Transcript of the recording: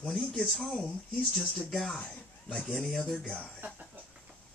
When he gets home, he's just a guy, like any other guy.